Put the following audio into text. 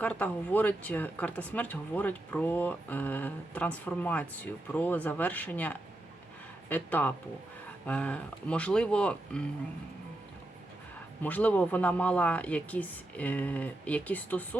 Карта смерть говорить про трансформацію, про завершення етапу. Можливо, вона мала якісь стосунки.